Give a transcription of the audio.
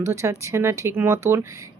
ছাড়ছে না ঠিক মতন।